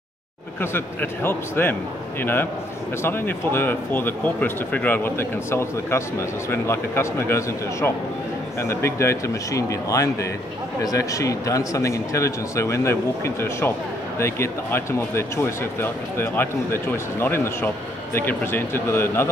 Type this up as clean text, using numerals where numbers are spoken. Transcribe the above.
Because it helps them, you know. It's not only for the corporates to figure out what they can sell to the customers. It's when like a customer goes into a shop and the big data machine behind there has actually done something intelligent, so when they walk into a shop, they get the item of their choice. If the item of their choice is not in the shop, they get presented with another.